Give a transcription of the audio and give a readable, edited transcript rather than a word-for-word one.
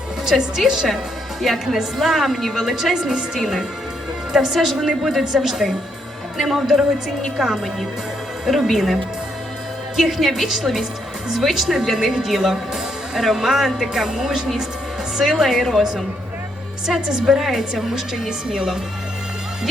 Частіше, як незламні величезні стіни. Та все ж вони будуть завжди, немов дорогоцінні камені, рубіни. Їхня вічливість звичне для них діло. Романтика, мужність, сила і розум. Все це збирається в мужчині сміло.